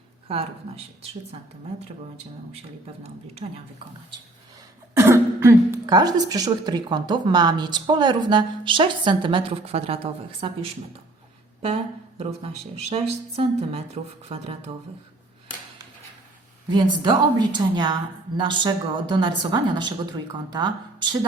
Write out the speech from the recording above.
H równa się 3 cm, bo będziemy musieli pewne obliczenia wykonać. Każdy z przyszłych trójkątów ma mieć pole równe 6 cm2. Zapiszmy to. P równa się 6 cm2. Więc do obliczenia naszego, do narysowania naszego trójkąta przyda